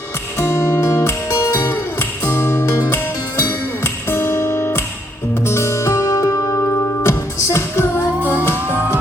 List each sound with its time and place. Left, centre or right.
0.3 s music: left
3.8 s music: left